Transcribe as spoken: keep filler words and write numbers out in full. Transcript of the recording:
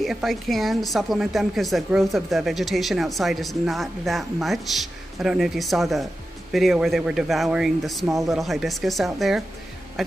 If I can supplement them, because the growth of the vegetation outside is not that much. I don't know if you saw the video where they were devouring the small little hibiscus out there. I